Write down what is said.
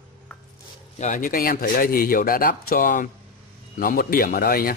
Rồi, như các anh em thấy đây thì Hiếu đã đắp cho nó một điểm ở đây nhá.